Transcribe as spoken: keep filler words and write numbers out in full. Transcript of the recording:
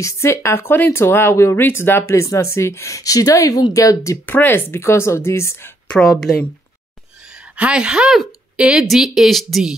Say according to her, we'll read to that place now, see, she don't even get depressed because of this problem. I have A D H D.